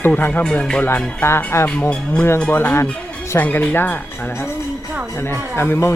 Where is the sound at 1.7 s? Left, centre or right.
Centre.